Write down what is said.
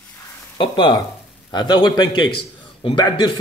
اوبا، هذا هو ال pancakes. ومن بعد دير.